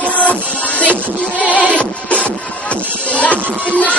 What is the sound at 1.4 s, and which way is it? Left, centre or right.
Music, left.